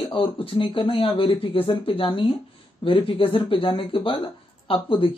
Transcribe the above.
और कुछ नहीं करना, यहाँ वेरिफिकेशन पे जानी है। वेरिफिकेशन पे जाने के बाद आपको देखिए।